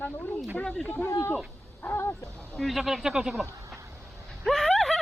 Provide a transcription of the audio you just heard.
콜라도 있어, 콜라도 있어. 여기 잠깐, 잠깐, 잠깐만.